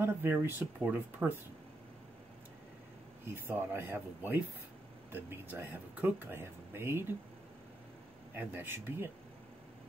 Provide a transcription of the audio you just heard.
A very supportive person. He thought, I have a wife, that means I have a cook, I have a maid, and that should be it.